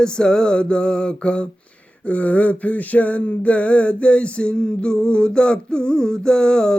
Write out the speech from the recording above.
Sadaka. Öpüşen de değsin dudak dudak.